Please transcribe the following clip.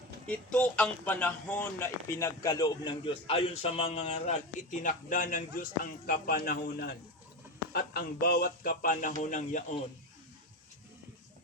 Ito ang panahon na ipinagkaloob ng Diyos. Ayon sa mga ngaral, itinakda ng Diyos ang kapanahonan. At ang bawat kapanahonan yaon.